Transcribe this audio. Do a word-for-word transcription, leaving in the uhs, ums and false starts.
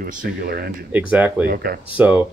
A singular engine. Exactly. Okay. So.